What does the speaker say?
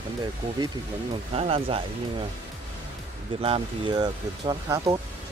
Vấn đề Covid thì vẫn còn khá lan giải nhưng mà Việt Nam thì kiểm soát khá tốt.